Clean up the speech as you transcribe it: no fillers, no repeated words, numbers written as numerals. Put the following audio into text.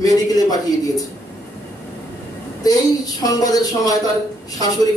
মেডিকেলে পাঠিয়ে দিয়েছে। এই সংবাদের সময় তার শাশুড়ি।